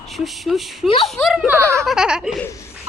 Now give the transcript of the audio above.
Şuş şuş şuş. Ya vurma.